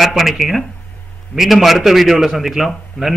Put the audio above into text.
பண்ணிக்கோங்க. மீண்டும் அடுத்த வீடியோவில் சந்திக்கலாம். நன்றி.